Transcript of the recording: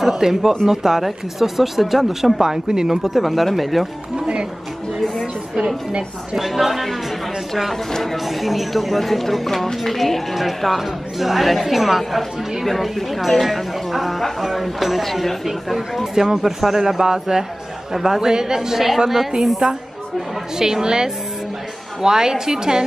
Frattempo notare che sto sorseggiando champagne, quindi non poteva andare meglio. Ho già finito quasi il trucco occhi, in realtà gli ombretti, ma dobbiamo applicare ancora appunto le ciglia finte. Stiamo per fare la base fondotinta Shameless Y210.